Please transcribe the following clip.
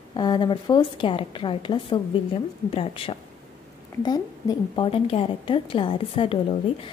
നമ്മുടെ first ക്യാരക്ടറായിട്ടുള്ള Sir William Bradshaw. Then the important character Clarissa Dalloway.